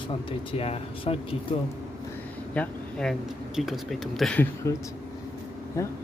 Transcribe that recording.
Van dit jaar van Kiko. Ja, en Kiko is beter om te goed. Ja.